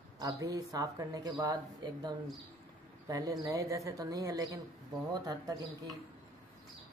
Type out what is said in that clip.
अभी साफ़ करने के बाद एकदम पहले नए जैसे तो नहीं है, लेकिन बहुत हद तक इनकी।